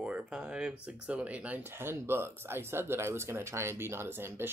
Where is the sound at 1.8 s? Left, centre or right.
Right.